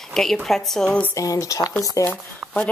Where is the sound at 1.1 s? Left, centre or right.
Left.